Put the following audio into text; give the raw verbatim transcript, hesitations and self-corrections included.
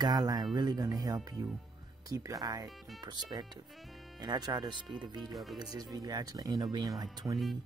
Guideline really gonna help you keep your eye in perspective. And I try to speed the video because this video actually ended up being like twenty.